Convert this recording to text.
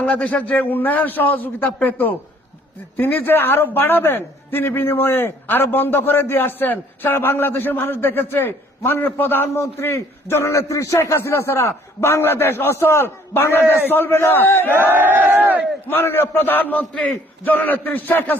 বাংলাদেশের যে উন্নয়ন সহযোগিতা পেত, তিনি যে আরো বাড়াবেন, তিনি বিনিময়ে আরো বন্ধ করে দিয়ে আসছেন। সারা বাংলাদেশের মানুষ দেখেছে, মাননীয় প্রধানমন্ত্রী জননেত্রী শেখ হাসিনা ছাড়া বাংলাদেশ অচল, বাংলাদেশ চলবে না। মাননীয় প্রধানমন্ত্রী জননেত্রী শেখ হাসিনা।